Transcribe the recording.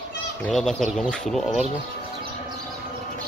وده ذكر جاموس طلوقه برضه.